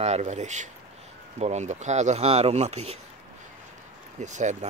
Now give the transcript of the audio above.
Árverés. Bolondok háza 3 napig. Ugye szerdán.